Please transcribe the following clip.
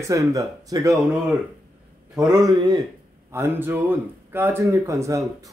백사입니다. 제가 오늘 결혼이 안 좋은 까진잎 관상.